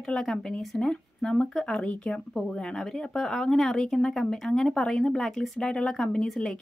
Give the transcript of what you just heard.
കമ്പനീസിനെ നമുക്ക് അറിയിക്കാൻ പോവുകയാണ് അവർ. അപ്പോൾ അങ്ങനെ അറിയിക്കുന്ന കമ്പനി, അങ്ങനെ പറയുന്ന ബ്ലാക്ക് ലിസ്റ്റഡ് ആയിട്ടുള്ള കമ്പനീസിലേക്ക്.